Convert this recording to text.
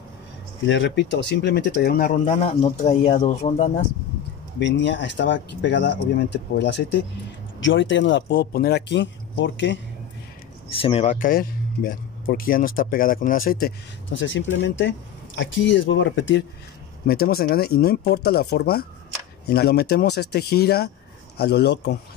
Y les repito, simplemente traía una rondana, no traía dos rondanas. Venía, estaba aquí pegada obviamente por el aceite. Yo ahorita ya no la puedo poner aquí porque se me va a caer, vean, porque ya no está pegada con el aceite. Entonces simplemente aquí les vuelvo a repetir, metemos en grande y no importa la forma en la que lo metemos, este gira a lo loco.